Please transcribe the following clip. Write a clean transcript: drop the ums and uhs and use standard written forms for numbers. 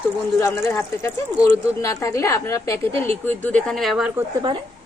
তো বন্ধুরা, আপনাদের হাতের কাছে গরুর দুধ না থাকলে আপনারা প্যাকেটে লিকুইড দুধ এখানে ব্যবহার করতে পারেন।